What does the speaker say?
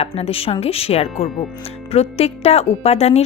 আপনাদের সঙ্গে শেয়ার করব। প্রত্যেকটা উপাদানের।